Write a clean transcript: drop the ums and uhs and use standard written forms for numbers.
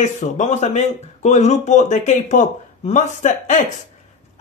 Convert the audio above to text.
Eso, vamos también con el grupo de K-pop Monsta X.